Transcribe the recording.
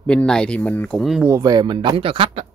Pin này thì mình cũng mua về mình đóng cho khách.